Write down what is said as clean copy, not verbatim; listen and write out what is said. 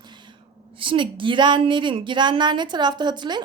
Şimdi girenler ne tarafta hatırlayın?